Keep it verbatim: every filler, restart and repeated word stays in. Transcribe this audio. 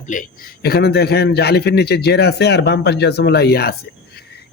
এখানে দেখেন যে আলিফের নিচে জের আছে আর বাম পাশে জসমলা ইয়া আছে।